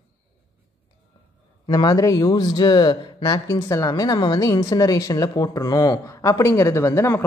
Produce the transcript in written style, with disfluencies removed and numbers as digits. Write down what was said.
இந்த மாதிரி used napkins எல்லாமே நம்ம வந்து இன்சினரேஷனில் போட்டுடணும் அப்படிங்கிறது வந்து நமக்கு.